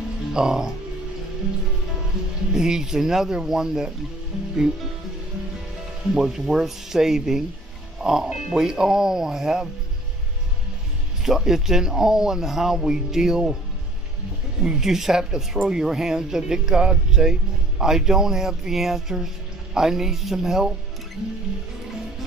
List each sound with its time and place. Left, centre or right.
0.3 s speech: centre
2.5 s speech: centre
6.1 s speech: centre
11.2 s speech: centre
14.6 s speech: centre